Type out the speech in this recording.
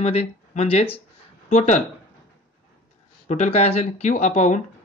मध्ये. म्हणजेच टोटल काय असेल? Q upon.